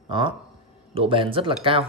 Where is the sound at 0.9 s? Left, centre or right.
Centre.